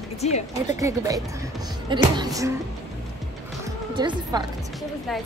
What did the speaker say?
Где? Это кликбейт. Ребята, интересный факт. Все вы знаете.